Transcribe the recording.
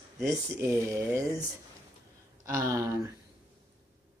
This is